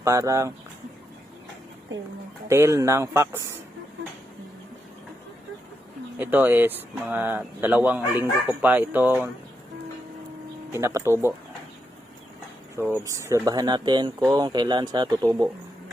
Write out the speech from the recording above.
Parang tail ng fox. Ito is mga 2 linggo ko pa ito pinapatubo. So obserbahan natin kung kailan siya tutubo.